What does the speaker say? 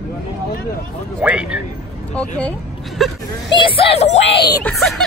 Wait. Okay. He says wait!